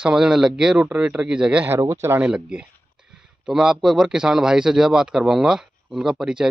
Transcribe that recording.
समझने लग गए, रोटावेटर की जगह हैरो को चलाने लग गए। तो मैं आपको एक बार किसान भाई से जो है बात करवाऊंगा, उनका परिचय।